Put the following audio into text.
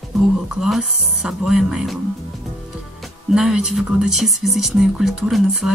Google Class або емейлом. Навіть викладачі з фізичної культури надсилають.